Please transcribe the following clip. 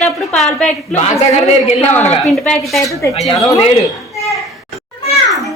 అప్పుడు పాల ప్యాకెట్లు, బాసా గారి దగ్గరికి వెళ్ళాం అనగా. పిండి ప్యాకెట్ అయితే తెచ్చాము. లేడు.